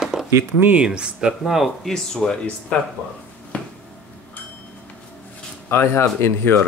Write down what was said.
It means that now issue is that one. I have in here